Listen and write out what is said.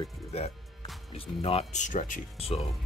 That is not stretchy. So